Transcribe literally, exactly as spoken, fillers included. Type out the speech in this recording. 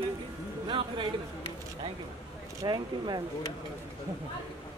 Ma'am आपके right में। Thank you. Thank you ma'am.